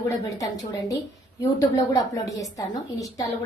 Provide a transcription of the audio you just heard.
కూడా పెడతాను చూడండి. యూట్యూబ్లో కూడా అప్లోడ్ చేస్తాను, ఇన్స్టాలో కూడా.